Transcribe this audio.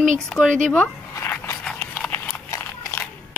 Mix করে দিব।